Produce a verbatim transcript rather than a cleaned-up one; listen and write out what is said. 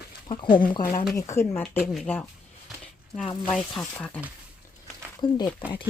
ผักหมก่อนแล้วนี่ขึ้นมาเต็มอีกแล้ว งามใบขักพากัน เพิ่งเด็ดไปอาทิตย์